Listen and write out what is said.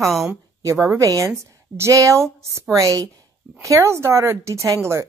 Comb, your rubber bands, gel, spray, Carol's Daughter detangler.